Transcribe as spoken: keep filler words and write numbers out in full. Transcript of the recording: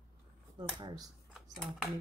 Little purse. So let me